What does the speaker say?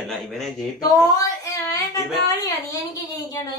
അല്ല, ഇവനെ ജയിപ്പിച്ച എനിക്ക് ജയിക്കണം.